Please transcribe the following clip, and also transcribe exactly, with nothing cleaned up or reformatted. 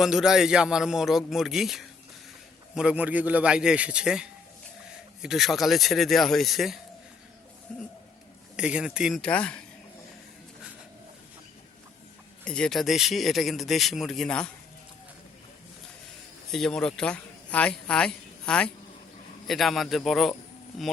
বন্ধুরা, এই যে আমার মোরগ মুরগি, মোরগ মুরগিগুলো বাইরে এসেছে, একটু সকালে ছেড়ে দেওয়া হয়েছে। এখানে তিনটা, এই যে এটা দেশি, এটা কিন্তু দেশি মুরগি না। এই যে মোরগটা, আয় আয় আয়, এটা আমাদের বড়।